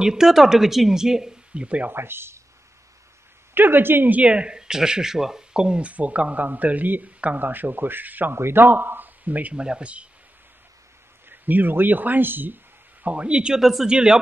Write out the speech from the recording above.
你得到这个境界，你不要欢喜。这个境界只是说功夫刚刚得力，刚刚受过上轨道，没什么了不起。你如果一欢喜，一觉得自己了。